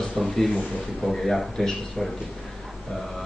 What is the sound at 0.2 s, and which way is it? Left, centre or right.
Speech, centre.